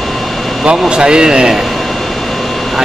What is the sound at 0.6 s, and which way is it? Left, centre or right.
Speech, right.